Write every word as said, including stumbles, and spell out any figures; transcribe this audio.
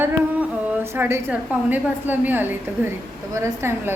तर अ, साडेचार, पावणे पाचला मी आले इथं घरी, तर बराच टाईम लागला.